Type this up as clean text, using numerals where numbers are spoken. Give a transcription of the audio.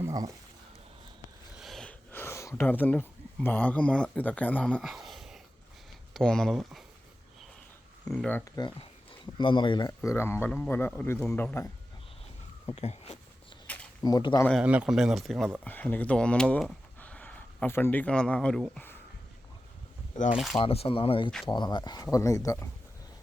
എന്നാണ്. കൊട്ടാരത്തിന്റെ ഭാഗമാണ് ഇതൊക്കെ എന്നാണ് തോന്നണത്. എന്റെ ബാക്കിൽ എന്താണെന്നറിയില്ല, ഇതൊരു അമ്പലം പോലെ ഒരു ഇതുണ്ട് അവിടെ. ഓക്കെ, മുറ്റത്താണ് ഞാൻ എന്നെ കൊണ്ടുപോയി നിർത്തിക്കണത്. എനിക്ക് തോന്നണത് ആ ഫ്രണ്ടിൽ കാണുന്ന ആ ഒരു ഇതാണ് പാലസ് എന്നാണ് എനിക്ക് തോന്നണത്. അതുപോലെ ഇത്.